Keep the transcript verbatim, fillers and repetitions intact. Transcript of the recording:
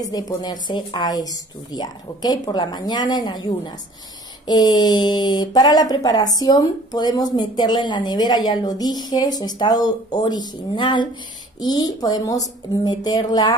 De ponerse a estudiar, ¿ok? Por la mañana en ayunas. Eh, para la preparación podemos meterla en la nevera, ya lo dije, su estado original, y podemos meterla.